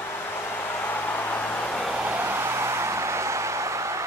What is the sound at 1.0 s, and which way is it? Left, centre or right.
Vehicle, left.